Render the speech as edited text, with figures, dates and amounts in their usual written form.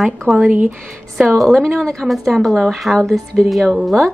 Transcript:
Mic quality. So let me know in the comments down below how this video looks.